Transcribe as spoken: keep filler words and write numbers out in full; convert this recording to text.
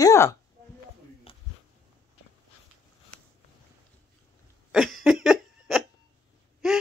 Yeah.